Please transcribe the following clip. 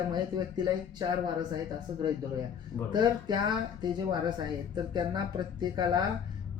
मयत व्यक्तीला एक चार वारस आहेत असं गृहीत धरूया. तर ते जे वारस आहेत, तर त्यांना प्रत्येकाला.